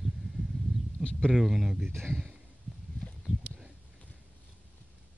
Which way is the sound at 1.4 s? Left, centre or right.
Centre.